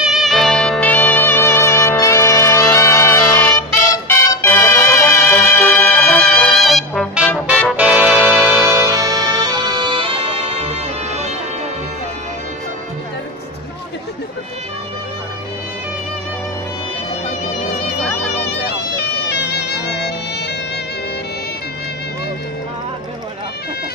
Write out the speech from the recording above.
(no speech)